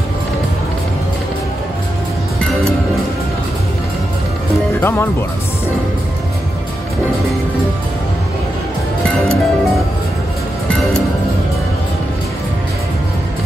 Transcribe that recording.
Come on, bonus.